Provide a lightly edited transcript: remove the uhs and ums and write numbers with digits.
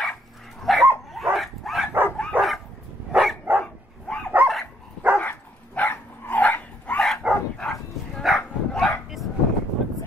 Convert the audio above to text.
This.